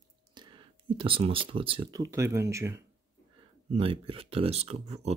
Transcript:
I ta sama sytuacja tutaj będzie. Najpierw teleskop w